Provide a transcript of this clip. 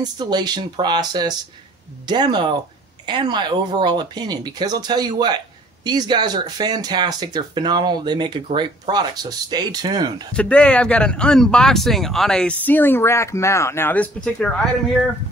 Installation process, demo, and my overall opinion, because I'll tell you what, these guys are fantastic. They're phenomenal. They make a great product, so stay tuned. Today I've got an unboxing on a ceiling rack mount. Now this particular item here,